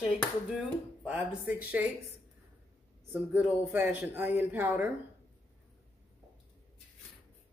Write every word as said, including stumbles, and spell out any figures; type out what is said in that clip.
Shakes will do, five to six shakes. Some good old-fashioned onion powder.